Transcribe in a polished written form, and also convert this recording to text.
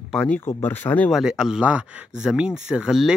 पानी को बरसाने वाले अल्लाह, ज़मीन से गल्ले।